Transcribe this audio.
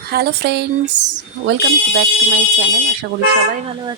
Hello friends, welcome to back to my channel. আশা করি সবাই ভালো।